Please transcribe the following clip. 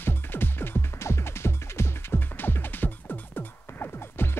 (no speech)